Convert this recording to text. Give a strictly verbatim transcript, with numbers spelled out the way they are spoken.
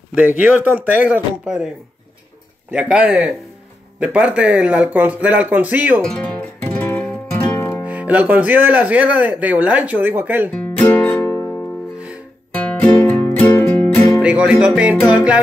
De Houston, Texas, compadre. De acá, de, de parte del, halcón, del halconcillo. El halconcillo de la sierra de, de Olancho, dijo aquel. Frijolito pinto el clave.